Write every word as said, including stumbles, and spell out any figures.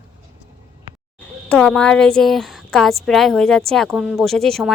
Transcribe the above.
তো আমার এই যে কাজ প্রায় হয়ে যাচ্ছে, এখন বসেছি সময়।